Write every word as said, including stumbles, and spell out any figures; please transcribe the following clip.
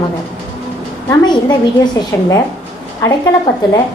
நம்ம இந்த வீடியோ செஷனில் அடைக்கலப்பத்தில்.